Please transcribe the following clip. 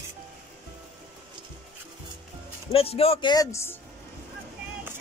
Let's go, kids!